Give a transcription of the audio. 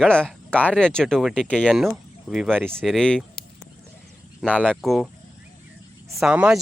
ಕಾರ್ಯಚಟುವಟಿಕೆಯನ್ನು ವಿವರಿಸಿರಿ. 4. ಸಾಮಾಜಿಕ.